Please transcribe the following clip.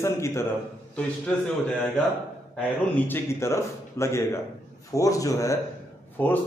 की तरफ, तो स्ट्रेस हो जाएगा, एरो नीचे की तरफ लगेगा। फोर्स जो है, फोर्स।